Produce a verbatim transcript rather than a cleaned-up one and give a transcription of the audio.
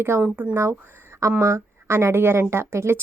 ఉంటున్నావు అమ్మా అని అడిగారంట. పెళ్లి.